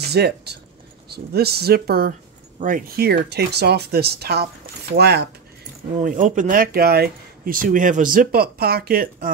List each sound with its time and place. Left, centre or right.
0.0 s speech: right
5.9 s speech: right